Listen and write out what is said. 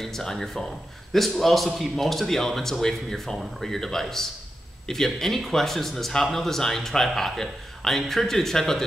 On your phone. This will also keep most of the elements away from your phone or your device. If you have any questions on this Hopnel Design Tri-Pocket, I encourage you to check out the